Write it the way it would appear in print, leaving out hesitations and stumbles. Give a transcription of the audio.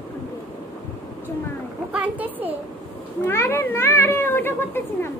ও কাঁদতেছে। আরে না, আরে ওটা করতেছি না।